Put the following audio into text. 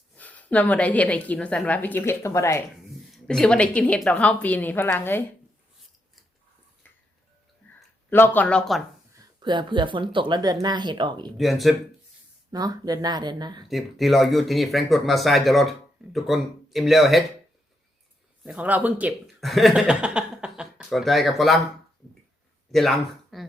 แล้วบ่ได้เฮ็ดให้กินว่าซั่นว่าไปเก็บเห็ดก็บ่ได้รู้สึกว่าได้กินเห็ดดอกเฮาปีนี้ฝรั่งเอ้ยรอก่อนรอก่อนเผื่อฝนตกแล้วเดือนหน้าเห็ดออกอีก เดือน10 เนาะเดือนหน้าเดือนหน้า ที่เราอยู่ที่นี่แฟรงก์เฟิร์ตมาไซตลอดทุกคนอิ่มแล้วเฮ็ด แต่ของเราเพิ่งเก็บ คนไทยกับฝรั่งที่หลัง